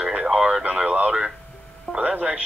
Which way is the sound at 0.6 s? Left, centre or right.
Right.